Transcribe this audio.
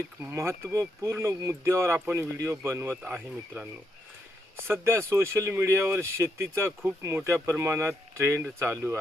एक महत्त्वपूर्ण मुद्द्यावर आपण व्हिडिओ बनवत आहे. मित्रांनो, सध्या सोशल मीडियावर शेतीचा खूप मोठ्या प्रमाणात ट्रेंड चालू आहे.